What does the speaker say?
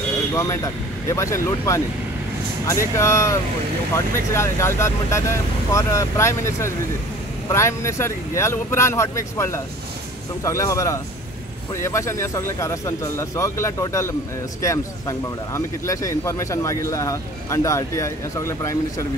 गोवोरमेंटाक हे भाशेन लुटपा न्ही. आनीक हॉटमिक्स घालतात म्हणटा ते for prime minister's visit. Prime minister गेल उपरांत हॉटमिक्स पडला, तुमकां सगळें खबर आहा. पूण हे भाशेन हें सगळें कारस्थान चल्लां, सगळें टोटल स्कॅम्स सांगपा म्हळ्यार. आमी कितलेशे इन्फॉर्मेशन मागिल्लें आहा अंडर RTI, हें सगळें प्रायम मिनिस्टर.